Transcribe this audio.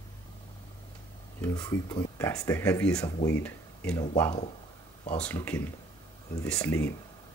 3 point. That's the heaviest I've weighed in a while whilst looking this lean.